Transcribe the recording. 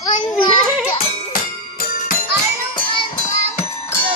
Unlock. I don't unlock.